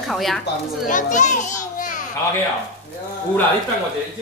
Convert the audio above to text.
烤鸭，有电影啊！烤鸭啊，有啦，你等我一下。